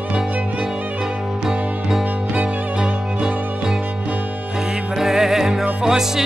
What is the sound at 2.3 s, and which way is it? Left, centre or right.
Music, right.